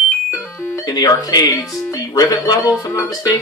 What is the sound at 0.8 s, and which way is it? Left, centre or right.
Speech, left.